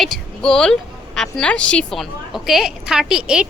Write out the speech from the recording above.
Gold আপনার chiffon. ওকে, 38।